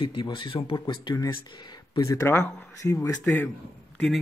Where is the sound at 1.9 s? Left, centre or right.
Left.